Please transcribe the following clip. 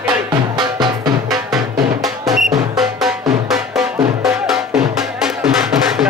(no speech)